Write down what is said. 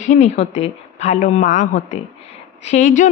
গৃহিণী হতে, ভালো মা হতে। সেই জন্য।